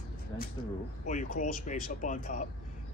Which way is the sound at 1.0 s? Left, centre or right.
Left.